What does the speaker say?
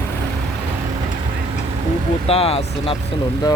คูบูต้าสนับสนุนโด